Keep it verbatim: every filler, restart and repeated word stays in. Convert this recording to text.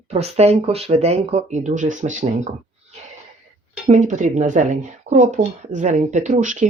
Простенько, швиденько і дуже смачненько. Мені потрібна зелень кропу, зелень петрушки.